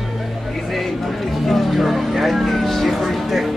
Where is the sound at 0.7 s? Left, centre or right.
Centre.